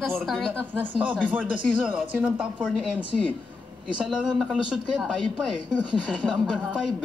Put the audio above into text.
The start of the season. Oh, before the season. Oh, sinong top 4 ni NC? Isa lang ang nakalusot kaya, tie pa eh. Number 5.